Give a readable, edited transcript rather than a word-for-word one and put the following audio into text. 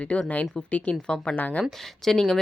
ஒரு 9:50க்கு இன்ஃபார்ம் பண்ணாங்க. சரி நீங்கள்.